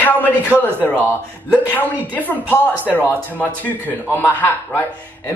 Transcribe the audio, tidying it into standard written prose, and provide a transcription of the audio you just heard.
How many colours there are. Look how many different parts there are to my toucan on my hat, right?